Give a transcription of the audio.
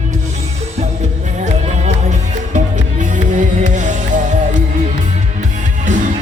มาเป็นแม่ไม้มาเป็นเมียไอ